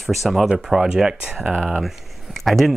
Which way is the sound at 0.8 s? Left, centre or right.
Centre.